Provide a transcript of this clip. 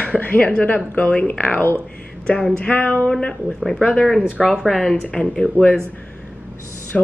I ended up going out downtown with my brother and his girlfriend, and it was so